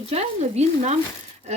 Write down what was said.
Звичайно, він нам.